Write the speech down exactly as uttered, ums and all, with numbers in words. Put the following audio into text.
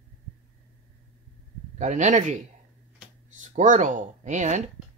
Got an energy, Squirtle, and